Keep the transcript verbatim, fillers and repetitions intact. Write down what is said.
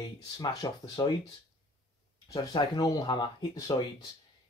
Smash off the sides. So if you take a normal hammer, hit the sides,